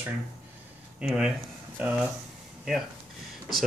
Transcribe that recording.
Anyway, yeah. So.